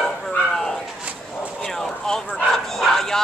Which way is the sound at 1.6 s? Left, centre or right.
Centre.